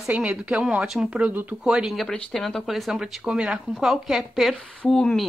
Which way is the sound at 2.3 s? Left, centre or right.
Centre.